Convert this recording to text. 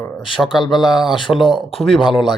সকালবেলা আসলে খুবই ভালো লাগে।